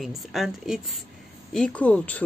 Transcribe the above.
And it's equal to